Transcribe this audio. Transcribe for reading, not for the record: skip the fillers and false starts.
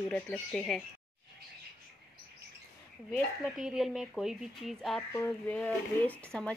लगते हैं। Waste material में कोई भी चीज़ आप वेस्ट समझ।